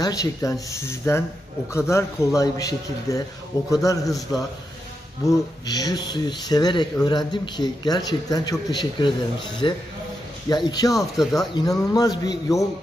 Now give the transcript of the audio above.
Gerçekten sizden o kadar kolay bir şekilde, o kadar hızla bu Jiu-Jitsu'yu severek öğrendim ki gerçekten çok teşekkür ederim size. Ya 2 haftada inanılmaz bir yol.